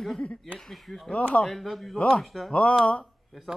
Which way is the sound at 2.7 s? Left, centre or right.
Left.